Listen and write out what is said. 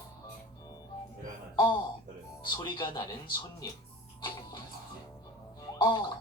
어. 소리가 나는 손님. 어.